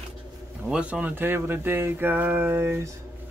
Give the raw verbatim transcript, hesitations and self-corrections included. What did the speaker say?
What's on the table today, guys?